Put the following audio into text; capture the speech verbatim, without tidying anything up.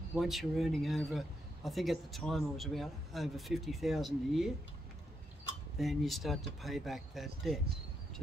Once you're earning over, I think at the time it was about over fifty thousand a year, then you start to pay back that debt.